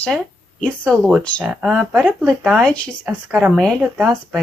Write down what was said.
І солодше, переплетаючись з карамелю та.